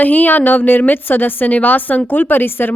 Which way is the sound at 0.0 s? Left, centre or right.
Left.